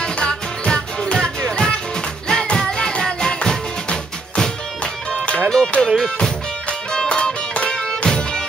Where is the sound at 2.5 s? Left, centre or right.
Centre.